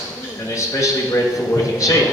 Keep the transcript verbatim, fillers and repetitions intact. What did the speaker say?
And they're specially bred for working sheep.